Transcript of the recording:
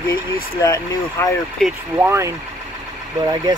Get used to that new higher pitched whine, but I guess